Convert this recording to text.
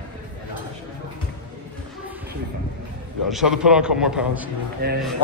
Yeah, I just have to put on a couple more pounds. Yeah.